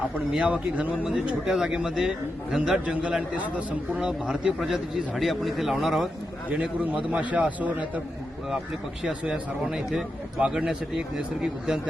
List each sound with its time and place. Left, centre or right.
0.4 s speech: centre
4.3 s a man's voice: centre
6.5 s speech: centre
9.0 s speech: centre